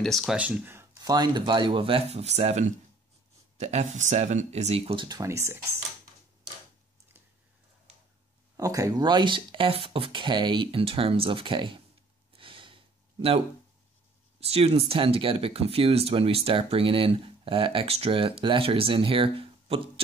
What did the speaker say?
This question, find the value of f of 7. The f of 7 is equal to 26. Okay, write f of k in terms of k. Now, students tend to get a bit confused when we start bringing in extra letters in here, but